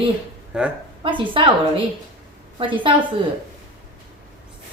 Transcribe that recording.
ฮะ ว่าสิเศร้าเหรอวิว่าสิเศร้าซื้อ